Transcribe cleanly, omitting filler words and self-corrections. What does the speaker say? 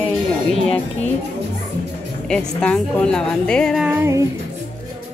Y aquí están con la bandera.